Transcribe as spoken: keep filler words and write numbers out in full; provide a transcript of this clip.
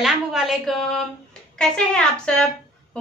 अस्सलाम वालेकुम, कैसे हैं आप सब?